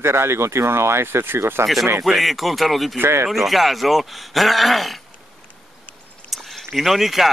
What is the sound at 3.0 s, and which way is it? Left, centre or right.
Speech, right.